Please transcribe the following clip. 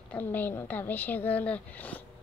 Também não tava enxergando.